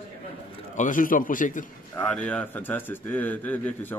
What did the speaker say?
Og hvad synes du om projektet? Ja, det er fantastisk. Det er virkelig sjovt.